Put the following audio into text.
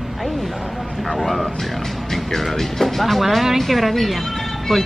Ay, no. Aguada se ganó en Quebradilla. Aguada ganó en Quebradilla. ¿Por